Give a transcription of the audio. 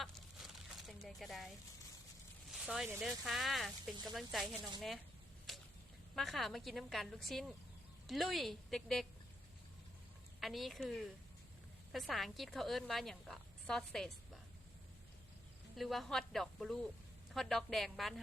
จังใดก็ได้ ซอยเนี่ยเด้อค่ะ เป็นกำลังใจให้น้องแน่ มาค่ะ มากินน้ำกันลูกชิ้น ลุยเด็กๆ อันนี้คือ ภาษาอังกฤษเขาเอิ้นว่าอย่างก็ sausage บ่หรือว่าฮอทดอกบลูฮอทดอกแดงบ้าน